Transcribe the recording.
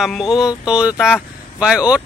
Mẫu Toyota Vios.